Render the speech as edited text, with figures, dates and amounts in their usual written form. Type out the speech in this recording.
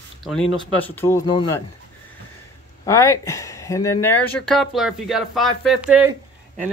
Don't need no special tools, no nothing. All right, and then there's your coupler if you got a 550. And